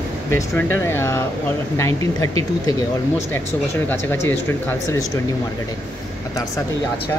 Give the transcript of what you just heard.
রেস্টুরেন্টটার 1932 থেকে অলমোস্ট 100 বছরের কাছাকাছি restaurant, Khalsa restaurant new মার্কেটে। আর তার সাথে এই আচার।